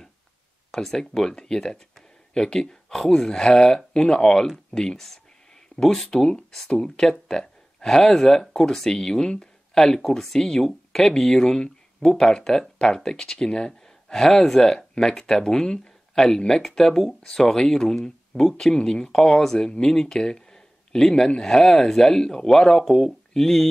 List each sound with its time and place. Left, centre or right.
0.7 s speech: centre
11.4 s a sound: centre
12.1 s speech: centre
19.0 s speech: centre
19.9 s a sound: centre
21.4 s speech: centre